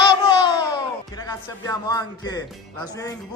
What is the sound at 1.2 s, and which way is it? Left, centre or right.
A man's voice, centre.